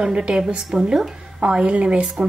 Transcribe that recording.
2 table స్పూన్లు ఆయిల్ని వేసుకుంటున్నాను.